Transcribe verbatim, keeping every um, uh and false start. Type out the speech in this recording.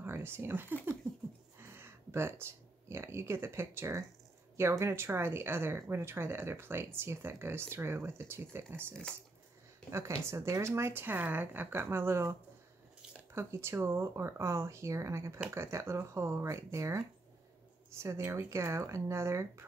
Hard to see them. But yeah, you get the picture. Yeah, we're gonna try the other, we're gonna try the other plate and see if that goes through with the two thicknesses. Okay, so there's my tag. I've got my little pokey tool or awl here, and I can poke out that little hole right there. So there we go, another